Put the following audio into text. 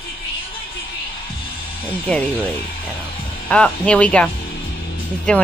And Geddy Lee. Oh, here we go. He's doing.